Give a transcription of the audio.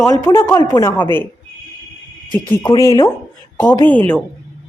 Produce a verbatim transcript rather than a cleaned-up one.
জল্পনা কল্পনা হবে যে কি করে এলো, কবে এলো।